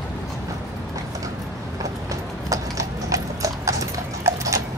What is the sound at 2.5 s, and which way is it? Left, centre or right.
Clip-clop, right.